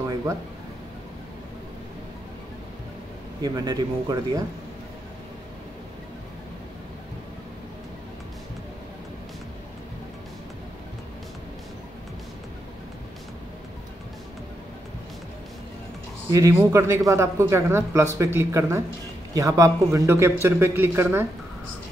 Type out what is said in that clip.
एक बार। ये मैंने रिमूव कर दिया। ये रिमूव करने के बाद आपको क्या करना है, प्लस पे क्लिक करना है। यहाँ पर आपको विंडो कैप्चर पे क्लिक करना है।